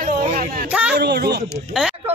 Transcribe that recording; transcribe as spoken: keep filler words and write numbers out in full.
था।